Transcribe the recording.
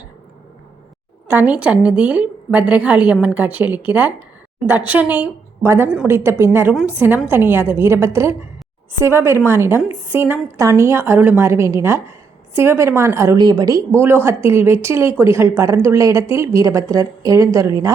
தனி சந்நிதியில் பத்ரகாளி அம்மன் காட்சியளிக்கிறார். தட்சனை வதம் முடித்த பின்னரும் சினம் தணியாத வீரபத்ரர் சிவபெருமானிடம் சினம் தணிய அருளுமாறு வேண்டினார். சிவபெருமான் அருளியபடி பூலோகத்தில் வெற்றிலை கொடிகள் படர்ந்துள்ள இடத்தில் வீரபத்ரர் எழுந்தருளினார்.